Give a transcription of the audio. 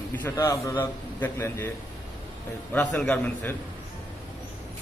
বিষয়টা আপনারা দেখলেন যে রাসেল গার্মেন্টসের।